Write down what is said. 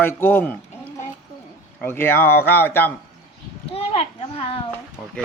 อยกุ้ง โอเค เอาข้าวจ้ำ ผัดกะเพรา โอเค